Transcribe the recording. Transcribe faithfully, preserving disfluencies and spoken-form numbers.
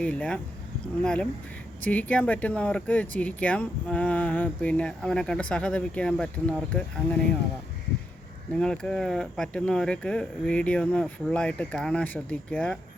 ഇല്ല. എന്നാലും ചിരിക്കാൻ പറ്റുന്നവർക്ക് ചിരിക്കാം. പിന്നെ അവനെ കണ്ട് സഹതപിക്കാൻ പറ്റുന്നവർക്ക് അങ്ങനെയും ആവാം. നിങ്ങൾക്ക് പറ്റുന്നവർക്ക് വീഡിയോ ഒന്ന് ഫുള്ളായിട്ട് കാണാൻ ശ്രദ്ധിക്കുക.